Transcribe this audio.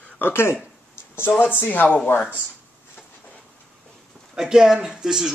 Okay, so let's see how it works. Again, this is